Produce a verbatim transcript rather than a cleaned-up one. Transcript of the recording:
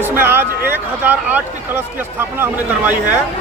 इसमें आज एक हज़ार आठ की कलश की स्थापना हमने करवाई है।